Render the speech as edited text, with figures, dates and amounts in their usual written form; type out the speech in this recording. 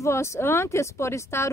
Vós antes, por estar